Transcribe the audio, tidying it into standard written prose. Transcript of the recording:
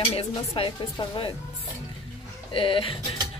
A mesma saia que eu estava antes.